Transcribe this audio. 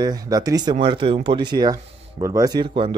La triste muerte de un policía, vuelvo a decir, cuando